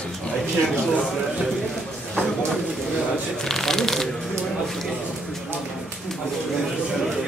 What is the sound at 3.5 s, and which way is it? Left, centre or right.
Speech, centre.